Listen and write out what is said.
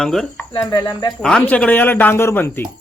डांगर. लांब्या लांब्या पोळी. आमच्याकडे याला डांगर म्हणते.